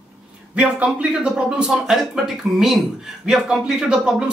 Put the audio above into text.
We have completed the problems on arithmetic mean. We have completed the problems